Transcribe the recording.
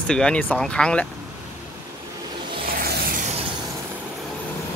สือนี่2 ครั้งแล้ว